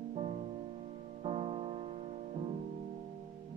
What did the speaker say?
(no speech)